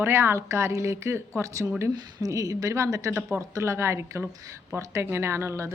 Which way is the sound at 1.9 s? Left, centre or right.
Right.